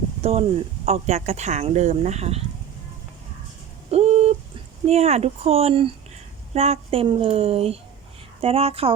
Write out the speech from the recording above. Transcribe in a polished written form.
ต้นออกจากกระถางเดิมนะคะ อึ๊บนี่ค่ะทุกคน รากเต็มเลย แต่รากเขา